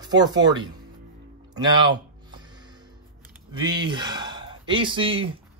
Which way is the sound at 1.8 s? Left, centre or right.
Centre.